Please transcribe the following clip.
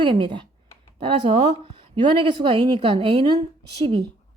개입니다. 따라서 유한의 개수가 A니까 A는 12.